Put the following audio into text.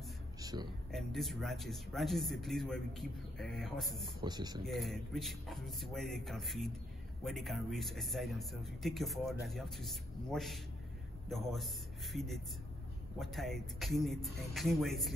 Sure. And this ranches. Ranches is a place where we keep horses. Horses. Yeah, which includes where they can feed, where they can race, exercise themselves. You take care for all that. You have to wash the horse, feed it, water it, clean it, and clean where it sleeps.